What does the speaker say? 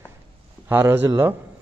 ఆ రోజుల్లో.